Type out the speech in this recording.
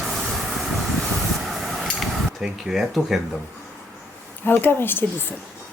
Thank you. এত কেন দাও? হালকা মিষ্টি দিছে।